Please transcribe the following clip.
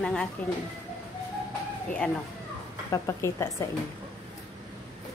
Ang aking papakita sa inyo.